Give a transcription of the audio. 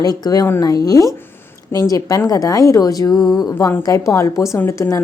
ఎక్కువే ఉన్నాయి. నేను చెప్పాను కదా ఈరోజు వంకాయ పాలు పోసి వండుతున్నాను.